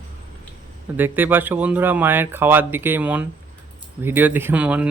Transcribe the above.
দেখতেই পাচ্ছ বন্ধুরা, মায়ের খাওয়ার দিকেই মন, ভিডিওর দিকে মন।